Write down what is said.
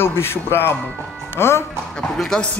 O bicho brabo. Hã? Daqui a pouco ele tá assim.